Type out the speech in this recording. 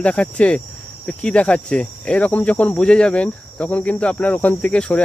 দেখাচ্ছে, তো কী দেখাচ্ছে, এরকম যখন বুঝে যাবেন তখন কিন্তু আপনার ওখান থেকে সরে।